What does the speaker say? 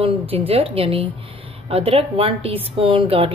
Ginger यानी अदरक, 1 teaspoon.